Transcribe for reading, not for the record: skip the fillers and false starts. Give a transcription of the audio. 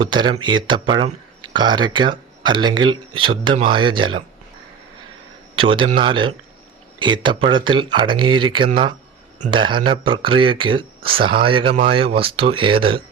ഉത്തരം ഈത്തപ്പഴം, കാരക്ക അല്ലെങ്കിൽ ശുദ്ധമായ ജലം. ചോദ്യം 4. ഈത്തപ്പഴത്തിൽ അടങ്ങിയിരിക്കുന്ന ദഹന പ്രക്രിയയ്ക്ക് സഹായകമായ വസ്തു ഏത്?